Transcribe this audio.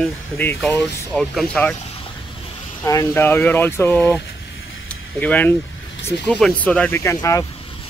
The course outcomes are, and we are also given some coupons so that we can have